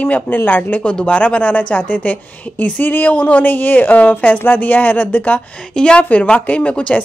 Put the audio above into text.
में अपने लाडले को दोबारा बनाना चाहते थे, इसीलिए उन्होंने ये फैसला दिया है रद्द का, या फिर वाकई में कुछ।